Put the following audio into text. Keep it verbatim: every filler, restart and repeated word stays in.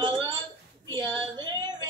All of the other.